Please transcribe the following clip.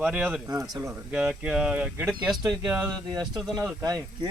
ಭಾರಿ ಅದ್ರಿ. ಹಾಂ, ಚಲೋ ಅದ. ಗಿಡಕ್ಕೆ ಎಷ್ಟು ತನ ಅದ್ರಿ ಕಾಯಿ?